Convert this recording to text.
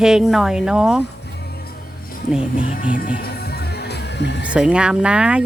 ลงหน่อยเนาะ นี่นี่นี่นี่ นี่สวยงามนะ